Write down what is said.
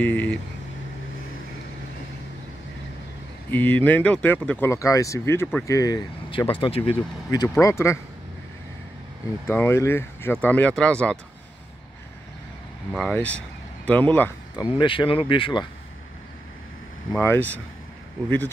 E nem deu tempo de colocar esse vídeo porque tinha bastante vídeo pronto, né? Então ele já tá meio atrasado. Mas tamo lá, tamo mexendo no bicho lá. Mas o vídeo